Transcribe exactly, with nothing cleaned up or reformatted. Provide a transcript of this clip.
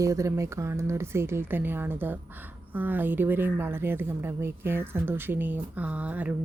പ്രത്യേകതരമായി കാണുന്ന ഒരു സീരിയൽ തന്നെയാണിത്. ഇരുവരെയും വളരെയധികം, വി കെ സന്തോഷിനെയും അരുൺ.